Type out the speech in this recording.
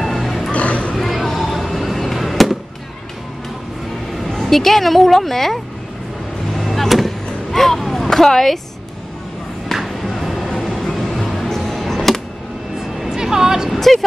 You're getting them all on there. Close. Too hard. Too